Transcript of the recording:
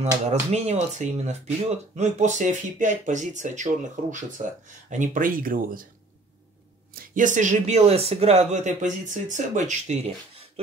Надо размениваться именно вперед. Ну и после fe5 позиция черных рушится. Они проигрывают. Если же белые сыграют в этой позиции cb4, то